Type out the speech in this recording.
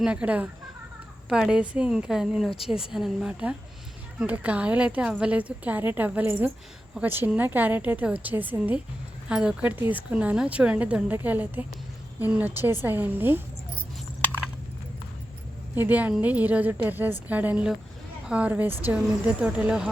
అక్కడ పడేసి ఇంకా నేను వచ్చేసాను అనమాట. ఇంకా కాయలు అయితే అవ్వలేదు, క్యారెట్ అవ్వలేదు. ఒక చిన్న క్యారెట్ అయితే వచ్చేసింది, అదొకటి తీసుకున్నాను. చూడండి దొండకాయలు అయితే నిన్న వచ్చేసాయండి. ఇదే అండి ఈరోజు టెర్రస్ గార్డెన్లో హార్వెస్ట్, మిద్దె తోటలో.